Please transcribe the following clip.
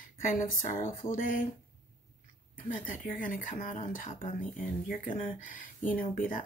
kind of sorrowful day, but that you're going to come out on top on the end. You're going to, you know, be that